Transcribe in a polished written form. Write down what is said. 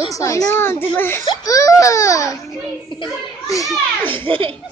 Looks like. No, ugh.